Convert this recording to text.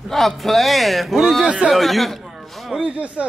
Not playing. What did you just say? Yo, you. What did you just say?